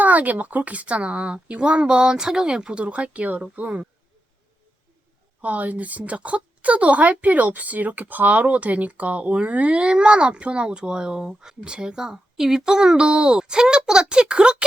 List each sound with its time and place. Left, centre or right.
0.0 s a woman's voice: right
5.4 s a woman's voice: right